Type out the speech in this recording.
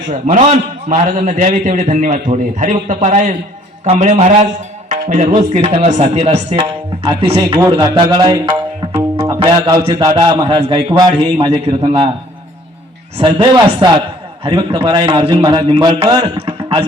म्हणून महाराजांना द्यावे तेवढे धन्यवाद थोडे. हरिभक्त पारायण कांबळे महाराज माझ्या रोज कीर्तनाला साथीला असते, अतिशय गोड गातागळा आहे. आपल्या गावचे दादा महाराज गायकवाड हे माझ्या कीर्तनाला सदैव असतात. हरिभक्त पारायण अर्जुन महाराज निंबाळकर आज.